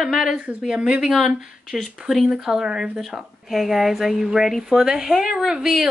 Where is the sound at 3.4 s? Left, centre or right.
Centre.